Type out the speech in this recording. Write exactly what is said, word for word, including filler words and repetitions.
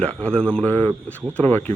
അത് നമ്മൾ സൂത്രവാക്യം.